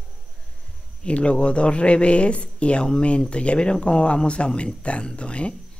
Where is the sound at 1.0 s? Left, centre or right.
Left.